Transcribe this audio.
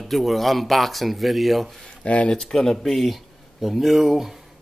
Do an unboxing video, and it's going to be the new